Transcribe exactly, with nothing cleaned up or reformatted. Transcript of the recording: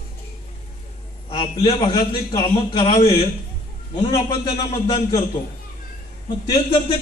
आपल्या भागातली कामं करावेत म्हणून आपण त्यांना मतदान करतो. मग तेच जर ते.